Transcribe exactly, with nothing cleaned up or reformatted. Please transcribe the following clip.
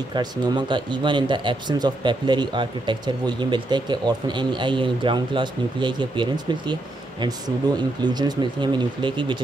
Carcinoma का even in the absence of papillary architecture वो ये मिलता है कि ऑर्फन एनी आई यानी ground glass nuclei की अपीयरेंस मिलती है and pseudo inclusions मिलती हैं हमें न्यूक्लियाई की, विच.